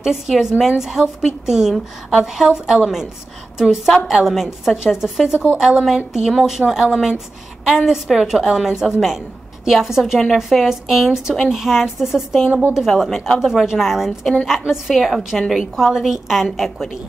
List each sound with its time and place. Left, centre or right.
0.0 s a woman's voice: centre